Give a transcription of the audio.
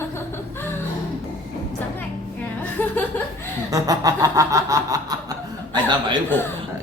Giống anh. 아니, 나 말고.